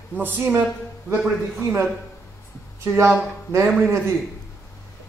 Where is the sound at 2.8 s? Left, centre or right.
Right.